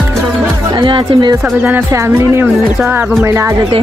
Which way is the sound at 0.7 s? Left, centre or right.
Right.